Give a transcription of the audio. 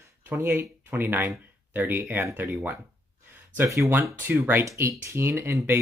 28, 29, 30, and 31. So if you want to write 18 in